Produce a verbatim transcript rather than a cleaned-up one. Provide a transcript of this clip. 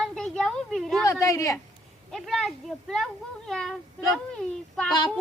થઈ ગયા હું બીવરાવતા. કોણ હતા એ રહ્યા? એ પેલા પેલા કોણ યાર? પેલા હું ઈ પાપુ.